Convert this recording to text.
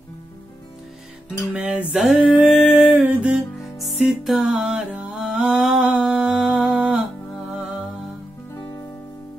मैं जर्द सितारा।